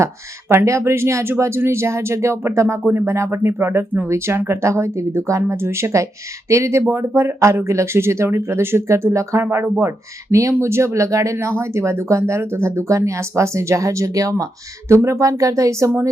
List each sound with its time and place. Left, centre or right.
0.0 s speech: right
14.8 s speech: right